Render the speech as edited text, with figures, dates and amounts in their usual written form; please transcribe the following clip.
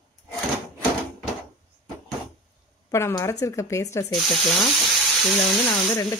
இப்போ நம்ம அரைச்சிருக்க பேஸ்ட்டை சேர்த்துக்கலாம். இதில் வந்து நான் வந்து 2